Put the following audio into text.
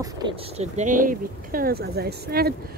Kids today because, as I said,